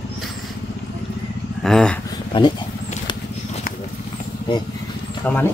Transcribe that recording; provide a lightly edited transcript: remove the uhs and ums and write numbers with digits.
ມານີ້ ນີ້ ເຂົ້າມານີ້.